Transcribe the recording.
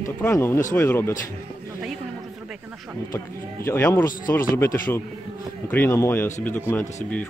Так правильно, вони свої зроблять. Ну, та як вони можуть зробити, на що? Ну так я можу теж зробити, що Україна моя, собі документи, собі.